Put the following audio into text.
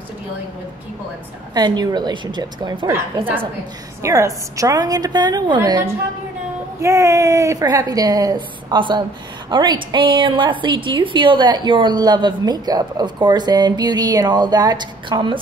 To dealing with people and stuff. And new relationships going forward. Yeah, exactly. That's awesome. So, You're a strong, independent woman. I'm much happier now. Yay for happiness. Awesome. All right. And lastly, do you feel that your love of makeup, of course, and beauty and all that comes